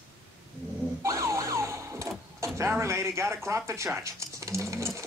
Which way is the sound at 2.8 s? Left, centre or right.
Right.